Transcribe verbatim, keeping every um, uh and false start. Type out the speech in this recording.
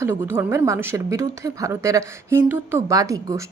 সংখ্যালঘু ধর্মের মানুষের বিরুদ্ধে ভারতের হিন্দুত্ববাদী গোষ্ঠী।